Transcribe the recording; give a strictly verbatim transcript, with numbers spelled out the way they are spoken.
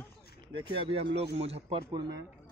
देखिए अभी हम लोग मुजफ्फरपुर में।